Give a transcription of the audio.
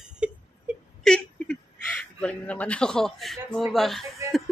Balik na naman ako. Bumaba.